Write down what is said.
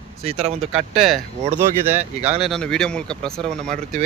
So ಈ ಥರ ಒಂದು ಕಟ್ಟೆ ಒಡೆದೋಗಿದೆ. ಈಗಾಗಲೇ ನಾನು ವಿಡಿಯೋ ಮೂಲಕ ಪ್ರಸಾರವನ್ನು ಮಾಡಿರ್ತೀವಿ.